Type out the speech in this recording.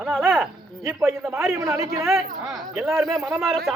அதனால இப்ப இந்த மாரியம்மனை அழைக்கிறேன். எல்லாருமே மனமாற.